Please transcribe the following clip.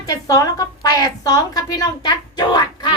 72 แล้วก็ 82 ค่ะพี่น้องจัดจวดค่ะ